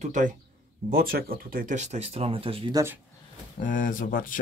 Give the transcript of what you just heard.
Tutaj boczek, o tutaj też z tej strony też widać. Zobaczcie.